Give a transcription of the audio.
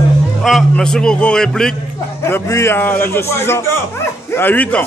Ah, Monsieur Coco réplique depuis à l'âge de 6 ans, à 8 ans.